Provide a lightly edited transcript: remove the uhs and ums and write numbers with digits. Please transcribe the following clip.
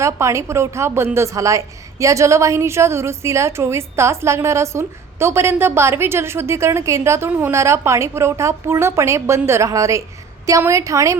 पाणी पुरवठा बंद झाला आहे. या जलवाहिनीच्या दुरुस्तीला 24 तास लागणार असून तोपर्यंत बारवी जलशुद्धीकरण केंद्रातून होणारा पाणी पुरवठा पूर्णपणे बंद राहणार आहे. त्यामुळे ठाणे.